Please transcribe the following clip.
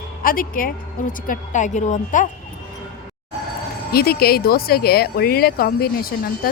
ಅದಕ್ಕೆ ರುಚಿಕಟ್ಟಾಗಿರುವಂಥ ಇದಕ್ಕೆ ಈ ದೋಸೆಗೆ ಒಳ್ಳೆ ಕಾಂಬಿನೇಷನ್ ಅಂತ.